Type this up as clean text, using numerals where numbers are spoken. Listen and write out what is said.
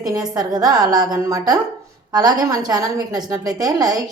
తినేస్తారు కదా, అలాగనమాట. అలాగే మన ఛానల్ మీకు నచ్చినట్లయితే లైక్.